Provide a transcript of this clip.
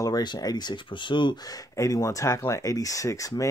Acceleration, 86 pursuit, 81 tackling, 86 man.